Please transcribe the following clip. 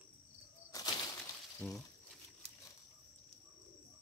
Ừ.